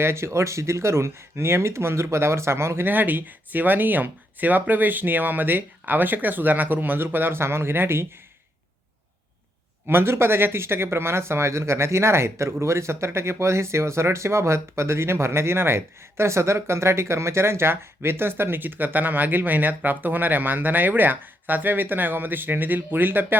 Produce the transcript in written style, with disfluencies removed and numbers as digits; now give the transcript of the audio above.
वयाची अट शिथिल करून नियमित मंजूर पदावर सामावून घेण्यासाठी सेवा नियम, सेवाप्रवेश नियमामध्ये आवश्यक त्या सुधारणा करून मंजूर पदावर सामावून घेण्यासाठी मंजूर पदाच्या 30% प्रमाणात समायोजन करण्यात येणार आहेत. तर उर्वरित 70% पद हे सरळ सेवा पद्धतीने भरण्यात येणार आहेत. तर सदर कंत्राटी कर्मचाऱ्यांच्या वेतनस्तर निश्चित करताना मागील महिन्यात प्राप्त होणाऱ्या मानधना एवढ्या सातव्या वेतन आयोगामध्ये श्रेणीतील पुढील टप्प्या.